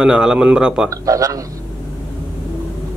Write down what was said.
Mana halaman berapa? Nah, kan.